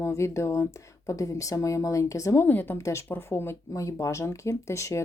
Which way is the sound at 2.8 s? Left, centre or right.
Left.